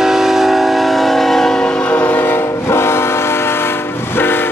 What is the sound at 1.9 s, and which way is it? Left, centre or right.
Train, left.